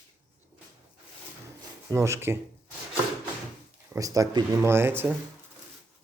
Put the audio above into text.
Ножки ось так піднімаються.